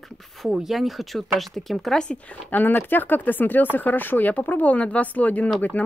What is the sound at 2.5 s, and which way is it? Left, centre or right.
Speech, left.